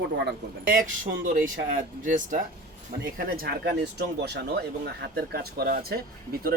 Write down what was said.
Order করবেন। এক সুন্দর এই ড্রেসটা, মানে এখানে ঝাড়খান স্ট্রং বসানো এবং হাতের কাজ করা আছে, ভিতরে।